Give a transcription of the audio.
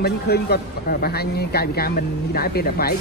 មិញឃើញគាត់បង្ហាញកាយវិការមិននេះដែរពេលដែលបែក។